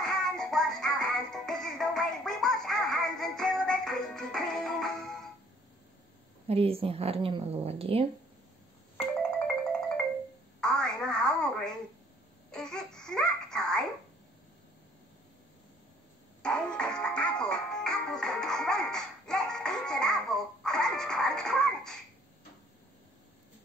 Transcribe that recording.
Hands, wash our hands. This is the way we wash our hands until they're squeaky clean. Різні гарні мелодії. I'm hungry. Is it snack time? A is for apple. Apples go crunch. Let's eat an apple. Crunch, crunch, crunch.